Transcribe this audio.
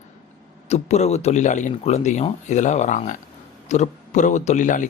துப்புரவு தொழிலாளியின் குழந்தையும் இதில் வராங்க. துப்புரவு தொழிலாளி.